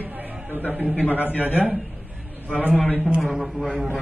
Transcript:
Saya ucapin terima kasih aja. Assalamualaikum warahmatullahi wabarakatuh.